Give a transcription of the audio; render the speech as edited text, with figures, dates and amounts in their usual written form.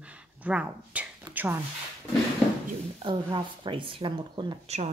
Round, tròn. Ví dụ như a round face là một khuôn mặt tròn.